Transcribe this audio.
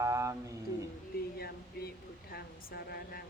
มิ Dutiyampi buddhaṃ saraṇaṃ